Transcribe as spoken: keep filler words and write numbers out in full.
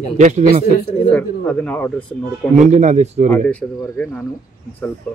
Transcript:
ಎಷ್ಟು ದಿನ sir? Sir, ಅದನ್ನ ಆರ್ಡರ್ಸ್ ನೋಡ್ಕೊಂಡು ಮುಂದಿನ ಆದೇಶದವರೆಗೆ. ಆದೇಶದವರೆಗೆ ನಾನು ಒಂದು ಸ್ವಲ್ಪ.